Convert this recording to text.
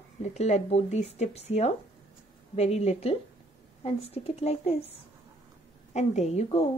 Little at both these tips here, very little, and stick it like this. And there you go.